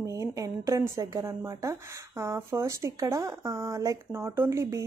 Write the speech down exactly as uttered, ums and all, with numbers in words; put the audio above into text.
Main entrance దగ్గర అనమాట. First ఇక్కడ like not only beach.